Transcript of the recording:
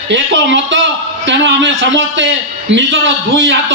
ଏକ ମତ। ତେଣୁ ଆମେ ସମସ୍ତେ ନିଜର ଦୁଇ ହାତ।